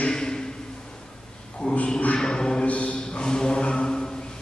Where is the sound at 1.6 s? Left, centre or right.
Left.